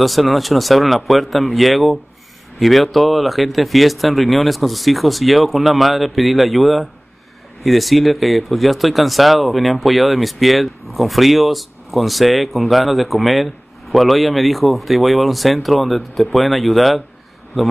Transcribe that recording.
12 de la noche nos abren la puerta, llego y veo toda la gente en fiesta, en reuniones con sus hijos, y llego con una madre a pedirle ayuda y decirle que pues ya estoy cansado. Venía apoyado de mis pies, con fríos, con sed, con ganas de comer. Cual ella me dijo, te voy a llevar a un centro donde te pueden ayudar.